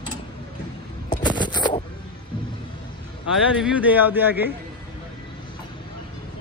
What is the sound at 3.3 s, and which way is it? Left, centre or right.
A man's voice, centre.